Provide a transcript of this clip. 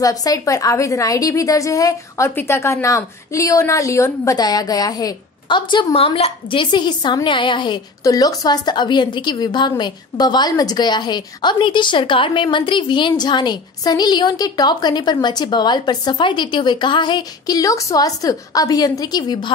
Website पर आवेदन ID भी दर्ज है और पिता का नाम लियोना लियोन बताया गया है। अब जब मामला जैसे ही सामने आया है तो लोक स्वास्थ्य अभियांत्रिकी विभाग में बवाल मच गया है। अब नीतीश सरकार में मंत्री वीएन झा ने सनी लियोन के टॉप करने पर मचे बवाल पर सफाई देते हुए कहा है कि लोक स्वास्थ्य अभियांत्रिकी विभाग।